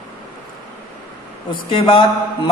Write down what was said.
उसके बाद।